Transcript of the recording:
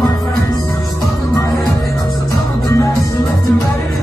My friends, stuck in my head, and I'm so done with the mess and left embedded.